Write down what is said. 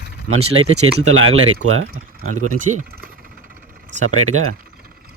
మనుషులైతే చేతులతో లాగలేరు ఎక్కువ, అందు గురించి సపరేట్గా.